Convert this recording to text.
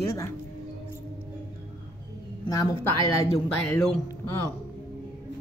Ta? Là một tay là dùng tay này luôn, đúng không?